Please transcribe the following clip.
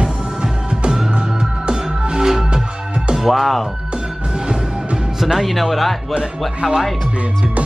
Wow. So now you know how I experience your